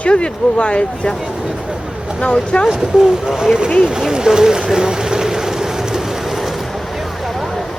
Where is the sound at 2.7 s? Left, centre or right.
Centre.